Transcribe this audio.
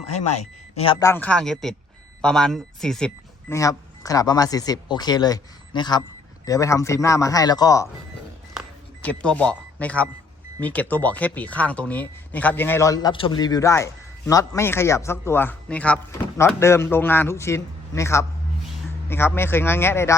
ให้ใหม่นี่ครับด้านข้างจะติดประมาณ 40นะครับขนาดประมาณ 40 โอเคเลยนะครับ เดี๋ยวไปทำฟิล์มหน้ามาให้แล้วก็ เก็บตัวเบาะนะครับ มีเก็บตัวเบาะแค่ปีกข้างตรงนี้นะครับยังไงรอรับชมรีวิวได้น็อตไม่ขยับสักตัวนี่ครับน็อตเดิมโรงงานทุกชิ้นนี่ครับ นี่ครับไม่เคยงแงะใดๆ